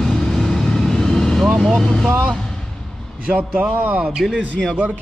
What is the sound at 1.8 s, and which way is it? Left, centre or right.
Speech, centre.